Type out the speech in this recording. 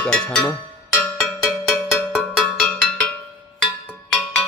Dad's hammer.